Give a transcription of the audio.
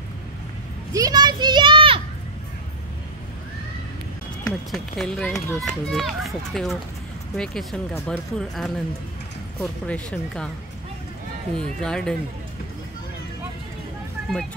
बच्चे खेल रहे हैं दोस्तों, देख सकते हो। वेकेशन का भरपूर आनंद, कॉरपोरेशन का ये गार्डन बच्चों।